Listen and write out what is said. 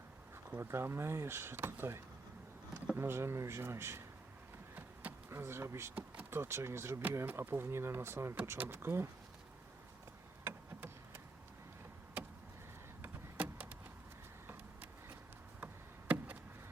Wkładamy jeszcze tutaj. Możemy wziąć, zrobić to, czego nie zrobiłem, a powinienem na samym początku.